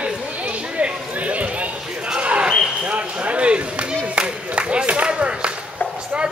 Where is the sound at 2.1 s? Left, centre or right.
Right.